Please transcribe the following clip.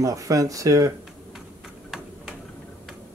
My fence here.